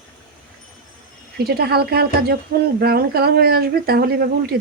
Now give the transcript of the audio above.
পিঠাটা হালকা হালকা যখন ব্রাউন কালার হয়ে আসবে তাহলে এভাবে উল্টে।